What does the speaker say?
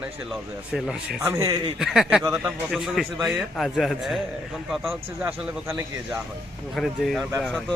সে লজে আছে। সে লজে আছে। আমি এই কথাটা পছন্দ করছি ভাইয়ের। আচ্ছা আচ্ছা। হ্যাঁ, এখন কথা হচ্ছে যে আসলে ওখানে গিয়ে যা হয়, ওখানে যে কারণ ব্যবসা তো।